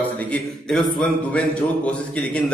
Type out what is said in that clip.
से देखिए, देखो स्वयं दुबे ने जो कोशिश की, लेकिन।